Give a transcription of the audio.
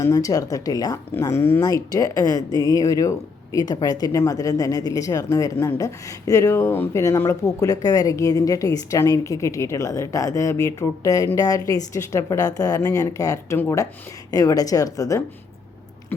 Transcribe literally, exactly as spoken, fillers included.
ഒന്നും ചേർത്തിട്ടില്ല. നന്നായിട്ട് ഈ ഒരു ഈത്തപ്പഴത്തിന്റെ മധുരം തന്നെ ഇതിൽ ചേർന്ന് വരുന്നുണ്ട്. ഇതൊരു പിന്നെ നമ്മൾ പൂക്കുലൊക്കെ വിരകിയതിന്റെ ടേസ്റ്റാണ് എനിക്ക് കിട്ടിയിട്ടുള്ളത് കേട്ടോ. അത് ബീട്രൂട്ടിന്റെ ആ ഒരു ടേസ്റ്റ് ഇഷ്ടപ്പെടാത്ത കാരണം ഞാൻ ക്യാരറ്റും കൂടെ ഇവിടെ ചേർത്തത്.